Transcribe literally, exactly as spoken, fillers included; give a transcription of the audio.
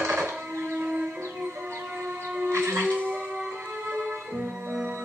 Doctor Lecter.